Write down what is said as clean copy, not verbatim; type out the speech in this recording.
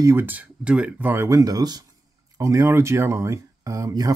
You would do it via Windows. On the ROG Ally, you have